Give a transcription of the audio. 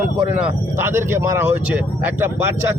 করে না, তাদেরকে মারা হয়েছে। একটা বাচ্চা।